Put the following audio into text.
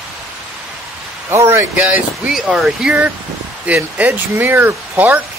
All right, guys, we are here in Edgemere Park.